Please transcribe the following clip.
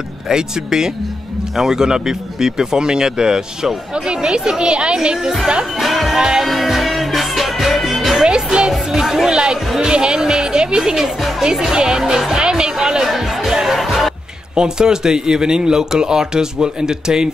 A to B, and we're gonna be performing at the show. Okay, basically I make the stuff. Bracelets we do like really handmade. Everything is basically handmade. I make all of these. Yeah. On Thursday evening, local artists will entertain.